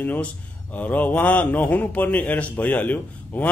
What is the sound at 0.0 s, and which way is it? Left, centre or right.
A man's voice, left.